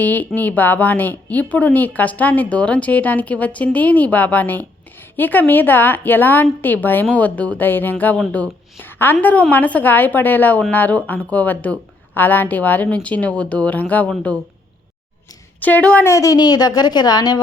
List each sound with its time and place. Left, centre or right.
0.0 s a woman's voice: left
15.6 s speech: left
16.0 s a woman's voice: left
16.4 s a woman's voice: left